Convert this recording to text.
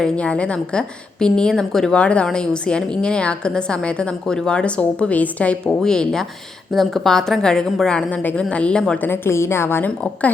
കഴിഞ്ഞാൽ നമുക്ക് പിന്നെയും നമുക്ക് ഒരുപാട് തവണ യൂസ് ചെയ്യാനും ഇങ്ങനെ ആക്കുന്ന സമയത്ത് നമുക്ക് ഒരുപാട് സോപ്പ് വേസ്റ്റായി പോവുകയില്ല. നമുക്ക് പാത്രം കഴുകുമ്പോഴാണെന്നുണ്ടെങ്കിലും നല്ല പോലെ തന്നെ ക്ലീൻ ആവാനും ഒക്കെ.